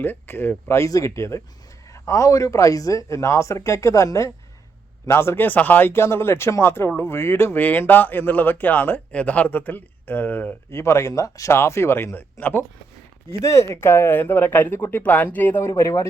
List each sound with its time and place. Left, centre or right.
0.0 s speech: left
0.9 s speech: left
10.7 s speech: left
13.4 s speech: left
15.7 s speech: left